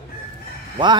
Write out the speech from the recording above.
Quá.